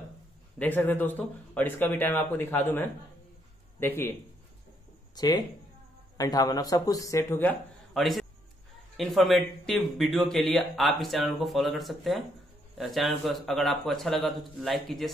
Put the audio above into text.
देख सकते हैं दोस्तों। और इसका भी टाइम आपको दिखा दूं मैं, देखिए 6:58। अब सब कुछ सेट हो गया। और इसी इंफॉर्मेटिव वीडियो के लिए आप इस चैनल को फॉलो कर सकते हैं। चैनल को अगर आपको अच्छा लगा तो लाइक कीजिए।